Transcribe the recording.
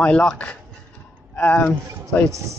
My luck. So it's